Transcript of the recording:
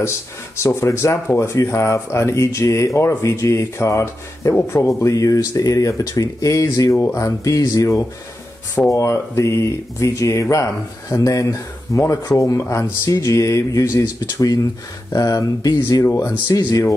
So for example, if you have an EGA or a VGA card, it will probably use the area between A0 and B0 for the VGA RAM, and then monochrome and CGA uses between B0 and C0.